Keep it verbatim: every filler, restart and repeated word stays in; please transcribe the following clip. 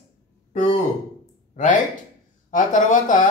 two, right? ఆ తర్వాత.